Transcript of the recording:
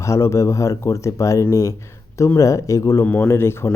ভালো ব্যবহার করতে পারিনি। তোমরা এগুলো মনে রেখো না।